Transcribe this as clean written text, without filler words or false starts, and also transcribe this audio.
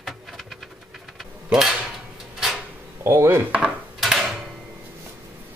All in.